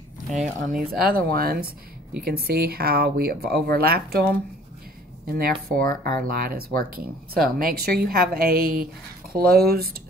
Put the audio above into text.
Okay, on these other ones, you can see how we have overlapped them, and therefore our light is working. So make sure you have a closed